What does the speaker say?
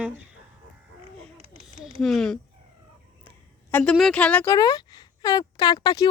আর তুমিও খেলা করো, আর কাক পাখি।